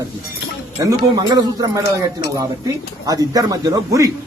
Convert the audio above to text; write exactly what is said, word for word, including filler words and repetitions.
ఎందుకు? మంగళసూత్రం మెడలు కట్టినావు కాబట్టి అది ఇద్దరి మధ్యలో గురి.